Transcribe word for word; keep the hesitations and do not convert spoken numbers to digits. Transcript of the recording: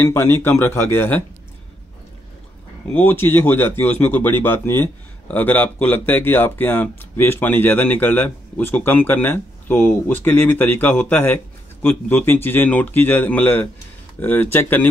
पानी कम रखा गया है, वो चीज़ें हो जाती हैं, उसमें कोई बड़ी बात नहीं है। अगर आपको लगता है कि आपके यहाँ वेस्ट पानी ज़्यादा निकल रहा है, उसको कम करना है, तो उसके लिए भी तरीका होता है। कुछ दो तीन चीज़ें नोट की जाए, मतलब चेक करनी।